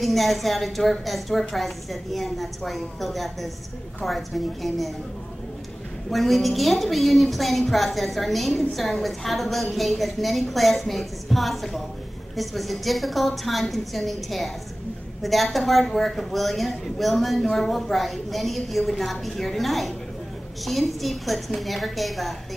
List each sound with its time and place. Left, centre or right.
0.0 s a woman's voice: centre
6.0 s a woman's voice: centre